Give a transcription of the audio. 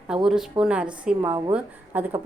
ஒரு ஸ்பூன் அரிசி மாவு, அதுக்கப்புறம்.